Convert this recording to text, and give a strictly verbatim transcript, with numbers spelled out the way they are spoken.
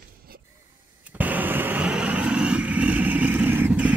(no speech)